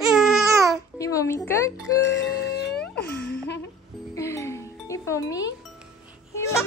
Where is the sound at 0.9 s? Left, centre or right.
Centre.